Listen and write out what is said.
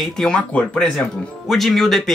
tem uma cor. Por exemplo, o de 1000 dpi